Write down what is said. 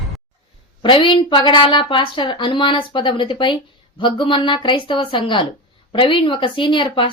ప్రవీణ్ పగడాల pastor అనుమానాస్పద మృతిపై భగ్గుమన్న క్రైస్తవ సంఘాలు. ప్రవీణ్ ఒక సీనియర్.